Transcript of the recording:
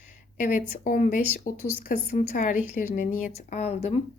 Evet, 15-30 Kasım tarihlerine niyet aldım.